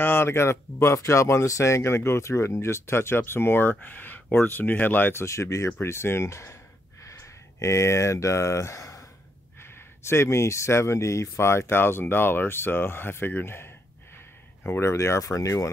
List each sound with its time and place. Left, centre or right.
0.0 s speech: left
5.2 s speech: left
5.8 s speech: left
9.6 s speech: left